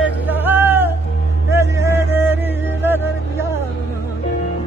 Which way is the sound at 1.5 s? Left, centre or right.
Centre.